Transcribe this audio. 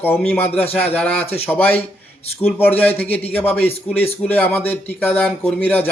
কওমি মাদ্রাসা যারা আছে সবাই স্কুল পর্যায় থেকে টিকা পাবে। স্কুলে স্কুলে আমাদের টিকাদান কর্মীরা।